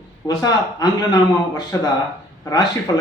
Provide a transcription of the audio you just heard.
ಹೊಸ ಆಂಗ್ಲನಾಮ ವರ್ಷದ ರಾಶಿಫಲ.